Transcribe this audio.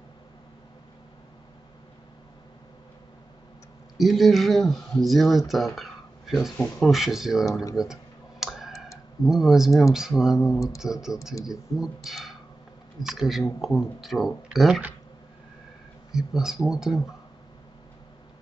Или же сделать так. Сейчас мы проще сделаем, ребята. Мы возьмем с вами вот этот edit mode и скажем Ctrl-R и посмотрим.